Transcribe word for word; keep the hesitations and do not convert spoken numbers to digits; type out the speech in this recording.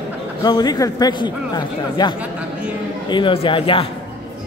Como dijo el Peji, hasta allá. Y los de allá.